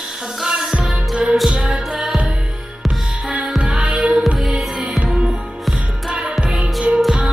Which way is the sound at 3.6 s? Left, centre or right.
Centre.